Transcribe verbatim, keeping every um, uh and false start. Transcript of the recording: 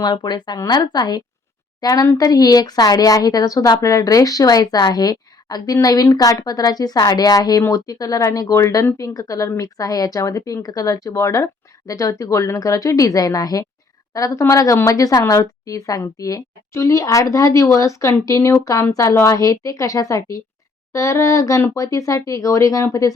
तुम्हाला पुढे सांगणारच आहे. त्यानंतर ही एक साडी आहे, त्याचासुद्धा आपल्याला ड्रेस शिवायचा आहे. अगदी नवीन काठपदराची साडी आहे. मोती कलर आणि golden pink colour mix आहे याच्यामध्ये. पिंक कलरची बॉर्डर, त्याच्यावरती गोल्डन कलरची डिझाईन आहे. तर आता तुम्हाला गंमत जी सांगणार होती ती सांगतीये. ॲक्च्युली आठ दहा दिवस कंटिन्यू काम चालू आहे. ते कशासाठी? तर गणपतीसाठी, गौरी गणपती.